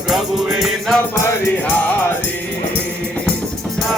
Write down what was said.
ప్రభువే నా పరిహారి.